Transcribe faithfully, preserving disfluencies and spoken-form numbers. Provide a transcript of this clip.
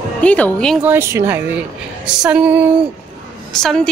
呢度應該算係新新啲。